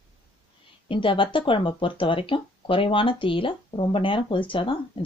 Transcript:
இந்த வத்த குழம்பை பொறுத்த வரைக்கும் குறைவான தீயில ரொம்ப நேரம் கொதிச்சாதான் இந்த